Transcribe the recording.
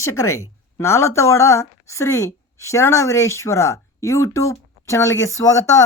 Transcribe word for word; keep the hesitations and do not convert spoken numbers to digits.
ವೀಕ್ಷಕರೇ, ನಾಲತವಾಡ ಶ್ರೀ ಶರಣವೀರೇಶ್ವರ ಯೂಟ್ಯೂಬ್ ಚಾನಲ್ಗೆ ಸ್ವಾಗತ.